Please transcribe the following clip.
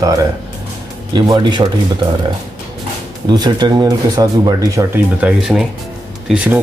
बता रहा है, ये बॉडी शॉर्टेज बता रहा है। दूसरे टर्मिनल के साथ भी बॉडी शॉर्टेज बताई इसने, तीसरे।